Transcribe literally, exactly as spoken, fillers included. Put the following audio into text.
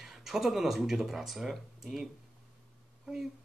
Przychodzą do nas ludzie do pracy i oni